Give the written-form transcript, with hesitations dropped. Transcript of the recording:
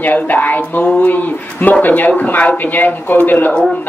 ញើតែឯងមួយ មុខកញើខ្មៅកញេះ អង្គុយទៅល្អូ។